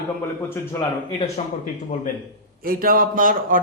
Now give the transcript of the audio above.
কম্বলে প্রচুর ঝোলানো, এটা সম্পর্কে একটু বলবেন। এইটাও আপনার।